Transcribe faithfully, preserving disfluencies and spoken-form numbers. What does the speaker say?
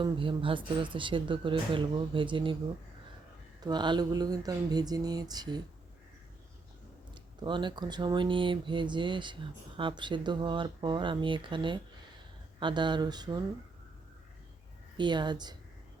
ভাজতে ভাজতে সেদ্ধ করে ফেলবো, ভেজে নিব। তো আলুগুলো কিন্তু আমি ভেজে নিয়েছি। তো অনেকক্ষণ সময় নিয়ে ভেজে হাফ সেদ্ধ হওয়ার পর আমি এখানে আদা, রসুন, পেঁয়াজ।